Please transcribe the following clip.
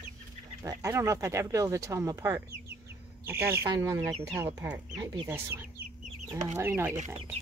But I don't know if I'd ever be able to tell them apart. I gotta find one that I can tell apart. It might be this one. Well, let me know what you think.